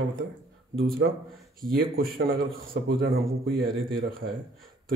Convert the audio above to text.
होता है। दूसरा ये क्वेश्चन अगर सपोज that हमको कोई एरे दे रखा है तो।